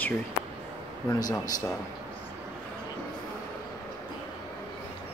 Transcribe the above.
Renaissance style.